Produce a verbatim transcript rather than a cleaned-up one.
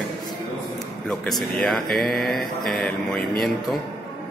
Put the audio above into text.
Lo que sería eh, el movimiento.